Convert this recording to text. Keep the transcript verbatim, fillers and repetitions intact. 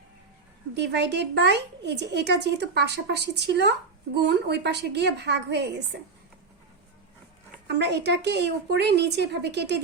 Divided by, এই যে এটা যেহেতু পাশাপাশি ছিল গুণ, ওই পাশে গিয়ে ভাগ হয়ে গেছে। আমরা এটাকে এই উপরে নিচে এভাবে কেটে।